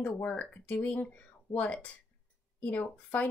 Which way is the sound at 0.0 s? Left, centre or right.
Left.